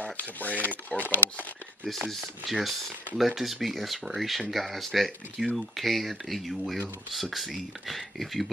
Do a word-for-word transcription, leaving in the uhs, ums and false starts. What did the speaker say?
Not to brag or boast. This is just, let this be inspiration, guys, that you can and you will succeed if you